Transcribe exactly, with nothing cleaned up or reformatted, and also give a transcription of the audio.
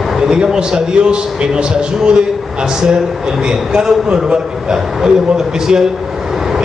Le digamos a Dios que nos ayude a hacer el bien, cada uno en el lugar que está. Hoy de modo especial.